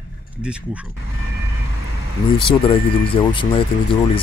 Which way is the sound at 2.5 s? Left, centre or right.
Centre.